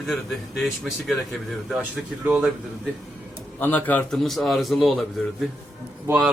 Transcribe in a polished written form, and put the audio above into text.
Değişmesi gerekebilirdi. Aşırı kirli olabilirdi. Anakartımız arızalı olabilirdi. Bu